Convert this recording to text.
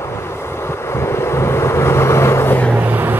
(no speech)